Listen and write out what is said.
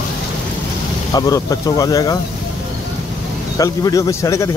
अब रोहतक चौक आ जाएगा। कल की वीडियो में साइड का।